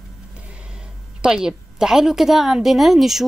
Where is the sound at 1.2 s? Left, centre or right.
Centre.